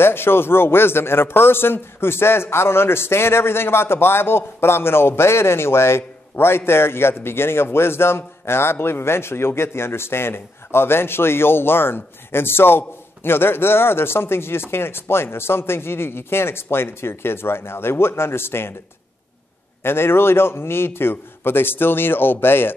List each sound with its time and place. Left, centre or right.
0.0 s a man's voice: left
19.8 s a man's voice: left